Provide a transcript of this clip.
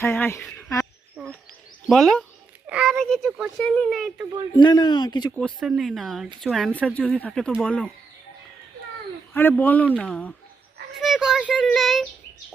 আয় আয় আয়। বলো। আরে কিছু কোশ্চেনই নেই তো বলবো। না না, কিছু কোশ্চেন নেই না, কিছু অ্যান্সার যদি থাকে তো বলো। আরে বলো না। কোশ্চেন নেই।